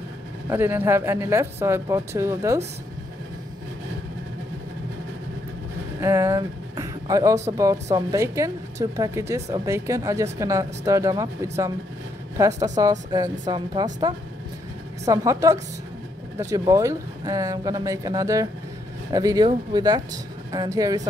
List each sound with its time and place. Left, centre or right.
0.5 s speech: centre
5.9 s a sound: centre
7.5 s speech: centre
15.0 s speech: centre